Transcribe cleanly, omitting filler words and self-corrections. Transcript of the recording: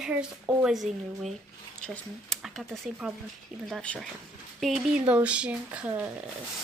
Hair is always in your way. Trust me, I got the same problem even though I have short hair. Baby lotion, cause